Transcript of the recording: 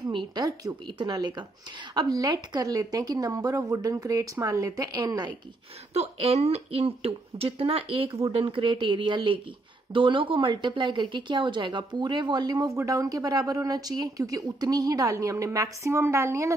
Metre cube इतना लेगा। अब लेट कर लेते हैं कि number of wooden crates मान लेते हैं एन आएगी, तो एन इंटू जितना एक wooden crate area लेगी, दोनों को मल्टीप्लाई करके क्या हो जाएगा, पूरे volume of godown के बराबर होना चाहिए, क्योंकि उतनी ही डालनी है हमने, मैक्सिमम डालनी है ना।